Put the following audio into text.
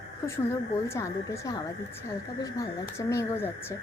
খুব সুন্দর গোল চাঁদ উঠেছে, হাওয়া দিচ্ছে হালকা, বেশ ভালো লাগছে, মেঘও যাচ্ছে।